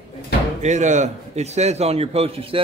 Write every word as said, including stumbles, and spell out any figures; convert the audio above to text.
It uh, it says on your poster.